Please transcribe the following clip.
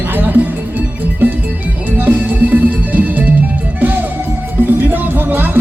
หลายครับ ขอบคุณครับ พี่น้องข้างหลัง